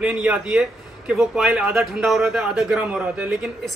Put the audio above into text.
ये आती है कि वो कॉइल आधा ठंडा हो रहा होता है, आधा गर्म हो रहा होता है, लेकिन इस